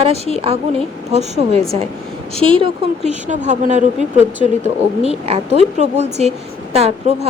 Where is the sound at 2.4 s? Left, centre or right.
Centre.